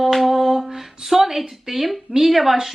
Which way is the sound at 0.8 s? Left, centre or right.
Centre.